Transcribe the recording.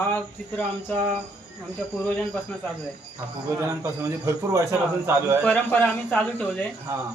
हा चित्र आमचा आमच्या पूर्वजांपासून चालू आहे. हा पूर्वजांपासून म्हणजे भरपूर वर्षापासून चालू आहे. परंपरा आम्ही चालू ठेवले. हा.